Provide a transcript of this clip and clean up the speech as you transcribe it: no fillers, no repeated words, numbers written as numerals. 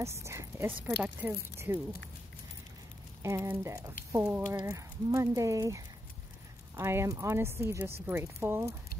Rest is productive too. And for Monday, I am honestly just grateful.